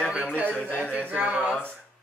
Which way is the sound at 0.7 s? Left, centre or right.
Centre.